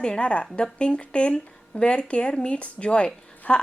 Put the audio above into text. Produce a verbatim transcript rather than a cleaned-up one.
देणारा The Pink Tail, where care meets joy हा.